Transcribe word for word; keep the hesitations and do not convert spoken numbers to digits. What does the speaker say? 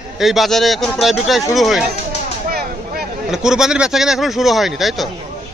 এই বাজারে এখন ক্রয় বিক্রয় শুরু হয়নি, মানে কুরবানির বেচা কেনা এখনো শুরু হয়নি, তাই তো?